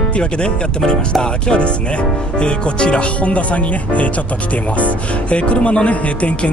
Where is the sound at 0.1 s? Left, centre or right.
Left.